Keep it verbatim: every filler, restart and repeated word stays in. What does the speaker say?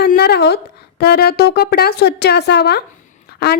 बांधणार आहोत तर तो कपडा स्वच्छ असावा. आणि.